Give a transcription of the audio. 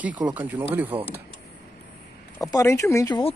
Aqui, colocando de novo, ele volta. Aparentemente voltou.